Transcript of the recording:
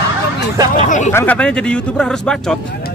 Kan katanya jadi YouTuber harus bacot.